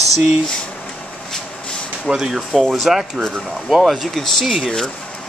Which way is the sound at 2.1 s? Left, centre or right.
Centre.